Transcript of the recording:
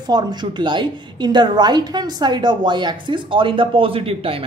Form should lie in the right hand side of y-axis or in the positive time.